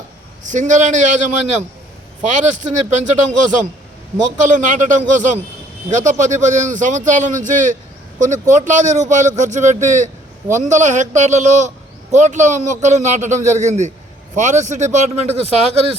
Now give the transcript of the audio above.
సింగరేణి యాజమాన్యం ఫారెస్ట్ని పెంచడం కోసం, మొక్కలు నాటడం కోసం గత 10-15 సంవత్సరాల నుంచి కొన్ని కోట్లాది రూపాయలు ఖర్చు పెట్టి వందల హెక్టార్లలో కోట్ల మొక్కలు నాటడం జరిగింది. ఫారెస్ట్ డిపార్ట్మెంట్కు.